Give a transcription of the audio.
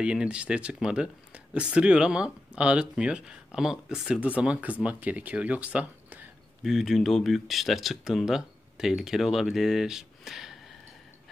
Yeni dişleri çıkmadı. Isırıyor ama ağrıtmıyor. Ama ısırdığı zaman kızmak gerekiyor. Yoksa büyüdüğünde, o büyük dişler çıktığında tehlikeli olabilir.